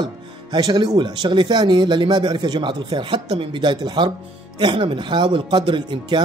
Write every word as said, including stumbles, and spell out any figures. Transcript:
هاي شغلة أولى. شغلة ثانية للي ما بيعرف يا جماعة الخير، حتى من بداية الحرب إحنا بنحاول قدر الإمكان.